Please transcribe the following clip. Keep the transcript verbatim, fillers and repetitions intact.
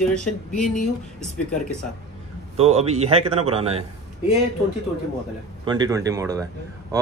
Generation B N U speaker के साथ। तो अभी यह कितना पुराना है? ये twenty twenty model है। Twenty twenty model है।